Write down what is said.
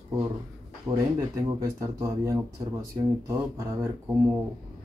Por ende, tengo que estar todavía en observación y todo para ver cómo.